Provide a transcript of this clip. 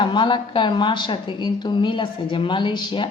মালাক্কার মার সাথে কিন্তু মিল আছে যে মালয়েশিয়া।